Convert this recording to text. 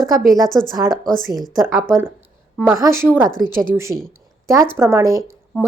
जर का बेलाचं झाड असेल तर आपण महाशिवरात्रीच्या दिवशी त्याचप्रमाणे.